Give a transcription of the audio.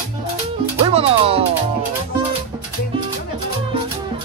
¡Vámonos!